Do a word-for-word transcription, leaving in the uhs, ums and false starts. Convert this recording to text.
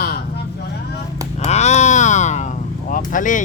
อ้าวออกทะเล